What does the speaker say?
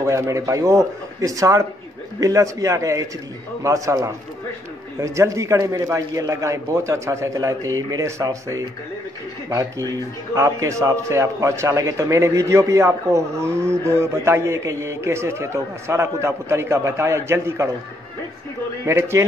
गया मेरे भाई। वो स्टार प्लस भी आ गया HD, माशाल्लाह। जल्दी करें मेरे भाई, ये लगाएं, बहुत अच्छा सेटेलाइट है मेरे हिसाब से। बाकी आपके हिसाब से आपको अच्छा लगे तो मैंने वीडियो भी आपको बताइए कि ये कैसे सेट होगा, सारा कुछ आपको तरीका बताया। जल्दी करो मेरे चैनल।